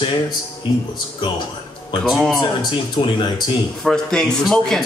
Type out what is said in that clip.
Chance, he was gone. On June 17, 2019, first thing smoking.